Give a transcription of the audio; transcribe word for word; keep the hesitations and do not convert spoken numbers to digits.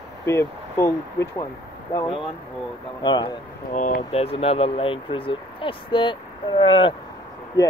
Be a full, which one? That one? That one or that one? All right. Oh, there's another Land Cruiser. That's there. Uh, yeah.